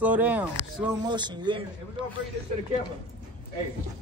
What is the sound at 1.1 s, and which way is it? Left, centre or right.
Speech, centre.